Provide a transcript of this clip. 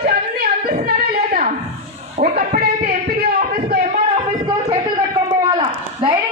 అన్ని అందిస్తున్నారా లేదా? ఒకప్పుడైతే ఎంపీడీ ఆఫీస్కో, ఎంఆర్ ఆఫీస్కో చేతులు కట్టుకొని పోవాలా.